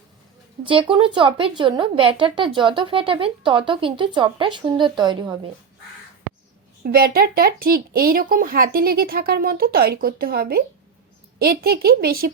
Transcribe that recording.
যে কোনো চপের জন্য ব্যাটারটা যত ফেটাবেন তত কিন্তু চপটা সুন্দর তৈরি হবে। ব্যাটারটা ঠিক এই রকম হাতে লেগে থাকার মতো তৈরি করতে হবে, এর থেকে বেশি।